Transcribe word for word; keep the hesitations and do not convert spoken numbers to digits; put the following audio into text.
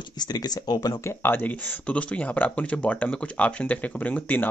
इस तरीके से ओपन होकर आ जाएगी। तो दोस्तों यहाँ पर आपको नीचे बॉटम में कुछ ऑप्शन देखने को मिलेंगे, तीन।